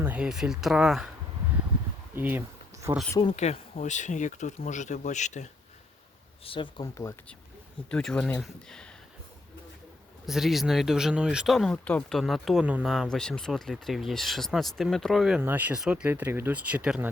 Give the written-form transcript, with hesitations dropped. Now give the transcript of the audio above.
Фільтра і форсунки, ось як тут можете бачити, все в комплекті. Йдуть вони з різною довжиною штангу, тобто на тонну на 800 літрів є 16-метрові, на 600 літрів йдуть.